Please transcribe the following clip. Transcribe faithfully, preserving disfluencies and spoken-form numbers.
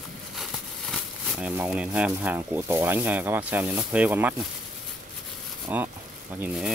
Em mong nên em hàng cụ tổ đánh cho các bác xem cho nó phê con mắt này. Đó, các nhìn thấy.